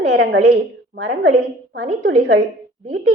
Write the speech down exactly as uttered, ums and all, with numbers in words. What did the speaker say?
நேரங்களில் மரங்களில் பனித்துளிகள் வீட்டின்.